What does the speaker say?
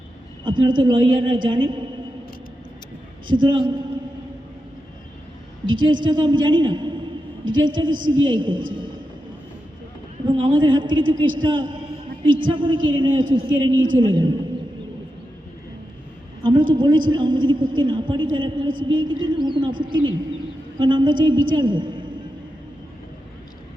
আপনারা তো লয়াররা জানেন, সুতরাং ডিটেলসটা তো আমি জানি না, ডিটেলসটা তো সিবিআই করছে এবং আমাদের হাত থেকে তো কেসটা ইচ্ছা করে কেড়ে নিয়ে চলে গেল। আমরা তো বলেছিলাম, আমরা যদি করতে না পারি তাহলে আপনারা সিবিআইকে দিন, আমার কোনো আপত্তি নেই, কারণ আমরা চাই বিচার হোক।